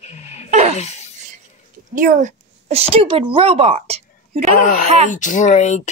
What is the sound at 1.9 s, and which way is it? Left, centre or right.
Speech, right.